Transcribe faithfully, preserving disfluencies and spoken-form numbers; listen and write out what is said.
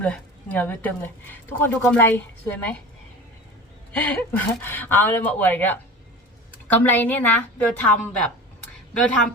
เลยเหงื่อไปเต็มเลย ทุกคนดูกำไลสวยไหม เอาเลยมาอวดอีกแล้ว กำไลเนี่ยนะเบลทำแบบ เบลทำ